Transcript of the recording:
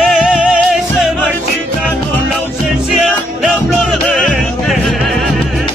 Se marchita con la ausencia la flor del querer.